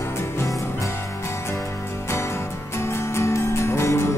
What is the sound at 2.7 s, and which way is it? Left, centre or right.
Music, left.